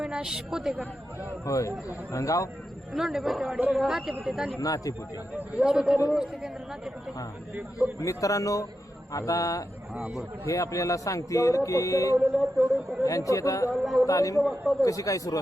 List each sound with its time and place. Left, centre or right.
0.0 s a woman's voice: centre
1.5 s a man's voice: left
2.9 s a man's voice: centre
4.6 s speech: left
5.5 s speech: centre
7.9 s speech: left
9.9 s a man's voice: centre
10.4 s speech: left
12.4 s a sound: centre
13.1 s speech: left
13.8 s a man's voice: centre
14.1 s speech: left